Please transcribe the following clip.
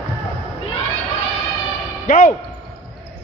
Go!